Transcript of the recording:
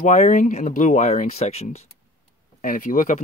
Wiring and the blue wiring sections. And if you look up